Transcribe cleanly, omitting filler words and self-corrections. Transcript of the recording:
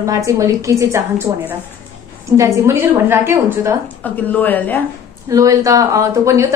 चाहिँ मैले के चाहिँ चाहन्छु भनेर तिमीलाई चाहिँ मैले चाहिँ भनिरहेकै हुन्छु त। ओके, लोयल या? लोयल त त्यो पनि हो।